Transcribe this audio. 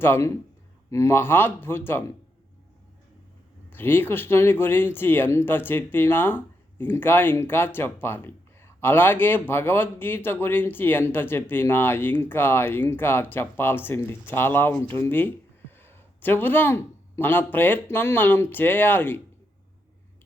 మహాద్భుతం. శ్రీకృష్ణుని గురించి ఎంత చెప్పినా ఇంకా ఇంకా చెప్పాలి. అలాగే భగవద్గీత గురించి ఎంత చెప్పినా ఇంకా ఇంకా చెప్పాల్సింది చాలా ఉంటుంది. చెబుదాం, మన ప్రయత్నం మనం చేయాలి.